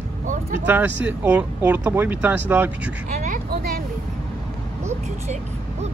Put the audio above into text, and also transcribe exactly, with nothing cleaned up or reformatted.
Orta Bir tanesi or- orta boy, bir tanesi daha küçük. Evet, o da en büyük. Bu küçük, bu.